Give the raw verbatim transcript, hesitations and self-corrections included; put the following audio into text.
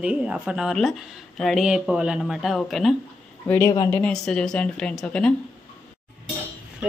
Half an అవర్లో ready అయిపోవాలన్నమాట, ఓకేనా? Video continue ఇస్తూ చూసండి ఫ్రెండ్స్, ఓకేనా?